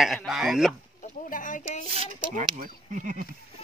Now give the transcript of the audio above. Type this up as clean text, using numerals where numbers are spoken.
លឹប ពូដាក់ឲ្យគេ។